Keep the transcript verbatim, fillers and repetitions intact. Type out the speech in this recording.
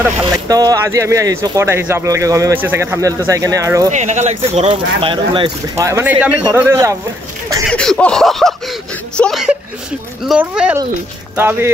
ভাল লাগে। তো আজি আমি আহিছোঁ, ক'ত আহিছোঁ আপোনালোকে গমেই পাইছে চাগে থাম্বনেইলটো চাই কেনে। আৰু এনেকা লাগিছে ঘৰৰ বাহিৰত ওলাই আহিছোঁ। হয়, মানে এতিয়া আমি ঘৰতে যাম। চবে নৰ্মেল। তো আমি।